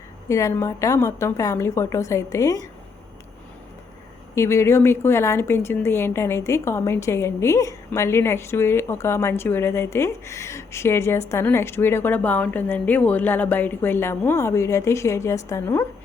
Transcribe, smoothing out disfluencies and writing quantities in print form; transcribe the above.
ఇదనమాట మొత్తం family photos అయితే. ఈ వీడియో మీకు ఎలా అనిపించింది ఏంటనేది కామెంట్ చేయండి. మళ్ళీ నెక్స్ట్ వీడియో ఒక మంచి వీడియో అయితే షేర్ చేస్తాను. నెక్స్ట్ వీడియో కూడా బాగుంటుందండి. ఊర్లో అలా బయటకు వెళ్ళాము, ఆ వీడియో అయితే షేర్ చేస్తాను.